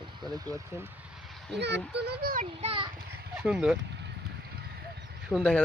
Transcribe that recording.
আপনারা দেখতে পাচ্ছেন এরকম সুন্দর সুন্দর দেখা।